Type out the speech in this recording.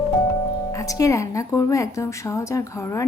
আজকে রান্না করব একদম সহজ আর ঘরোয়া।